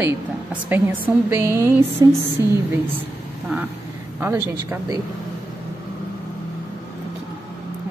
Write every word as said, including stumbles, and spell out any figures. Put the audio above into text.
As perninhas são bem sensíveis, tá? Olha, gente, cadê? Aqui.